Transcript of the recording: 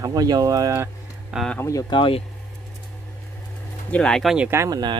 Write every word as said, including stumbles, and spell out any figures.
Không có vô à, không có vô coi. Với lại có nhiều cái mình.